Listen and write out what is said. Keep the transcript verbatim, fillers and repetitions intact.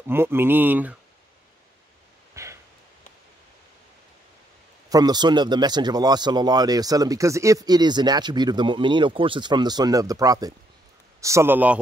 Mu'mineen from the Sunnah of the Messenger of Allah sallallahu alayhi wasallam, because if it is an attribute of the Mu'mineen, of course it's from the Sunnah of the Prophet sallallahu.